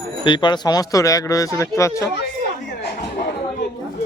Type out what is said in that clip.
এই পারে সমস্ত র্যাক রয়েছে দেখতে পাচ্ছ।